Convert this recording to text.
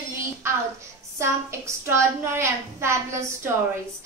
Read out some extraordinary and fabulous stories.